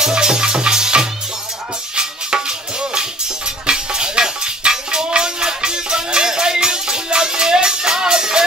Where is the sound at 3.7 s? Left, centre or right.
Right.